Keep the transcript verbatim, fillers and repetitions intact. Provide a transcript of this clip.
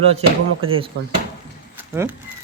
చెరుకు ముక్క చేసుకోండి.